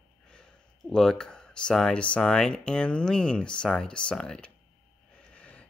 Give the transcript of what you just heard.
Look side to side and lean side to side.